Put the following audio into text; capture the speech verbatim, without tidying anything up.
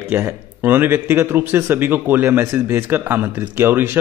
किया है। उन्होंने व्यक्तिगत रूप से सभी को कॉल या मैसेज भेजकर आमंत्रित किया और ईशा।